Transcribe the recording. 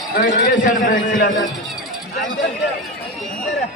వచ్చేసాడు ప్రేక్షకులు.